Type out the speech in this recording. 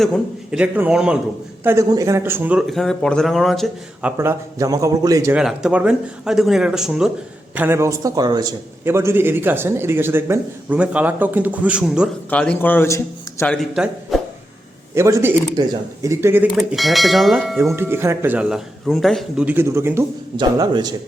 দেখুন, এটা একটা নর্মাল রুম, তাই দেখুন এখানে একটা সুন্দর এখানে পর্দা টাঙানো আছে, আপনারা জামা কাপড়গুলো এই জায়গায় রাখতে পারবেন। আর দেখুন এখানে একটা সুন্দর ফ্যানের ব্যবস্থা করা রয়েছে। এবার যদি এদিকে আসেন, এদিকে এসে দেখবেন রুমের কালারটাও কিন্তু খুবই সুন্দর কালারিং করা রয়েছে চারিদিকটায়। এবার যদি এদিকটায় যান, এদিকটায় গিয়ে দেখবেন এখানে একটা জানলা এবং ঠিক এখানে একটা জানলা, রুমটায় দুদিকে দুটো কিন্তু জানলা রয়েছে।